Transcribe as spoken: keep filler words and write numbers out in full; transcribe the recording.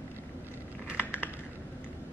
(no speech)